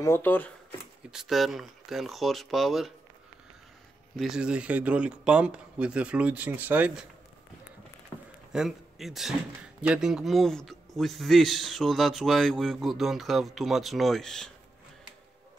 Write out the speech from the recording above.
Motor, it's 10 horsepower. This is the hydraulic pump with the fluids inside, and it's getting moved with this, so that's why we don't have too much noise.